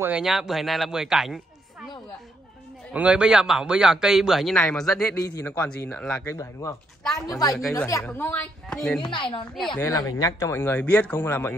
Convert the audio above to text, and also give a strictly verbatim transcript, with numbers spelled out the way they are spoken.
Mọi người nhá, bưởi này là bưởi cảnh. Mọi người bây giờ bảo bây giờ cây bưởi như này mà rất hết đi thì nó còn gì nữa là cây bưởi đúng không? Đang như vậy nhìn nó đẹp đúng không anh? Nhìn nên, như này nó đẹp. Nên là phải nhắc cho mọi người biết, không là mọi